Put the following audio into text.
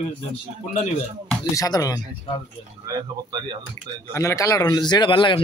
কোনটা নিবে? সাধারণ। আর নাহলে কালার যেটা ভালো লাগে।